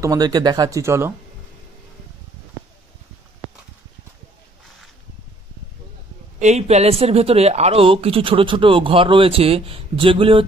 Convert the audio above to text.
তোমাদেরকে দেখাচ্ছি, চলো। এই প্যালেসের ভেতরে আরও কিছু ছোট ছোট ঘর রয়েছে, যেগুলি।